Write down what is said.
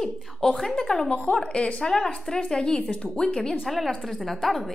O gente que a lo mejor sale a las 3 de allí y dices tú, uy, qué bien, sale a las 3 de la tarde.